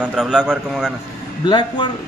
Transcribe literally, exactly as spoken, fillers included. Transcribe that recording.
Contra Blackwar, ¿cómo ganas? Blackwar.